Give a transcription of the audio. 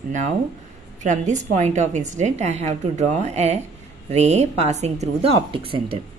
Now from this point of incident I have to draw a ray passing through the optic center.